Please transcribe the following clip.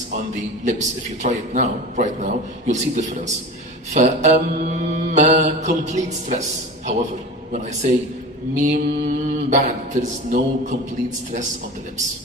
On the lips. If you try it now, right now, you'll see difference. فأما, complete stress. However, when I say min ba'd, there is no complete stress on the lips.